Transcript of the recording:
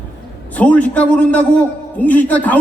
서울 집값 오른다고 공시지가 다.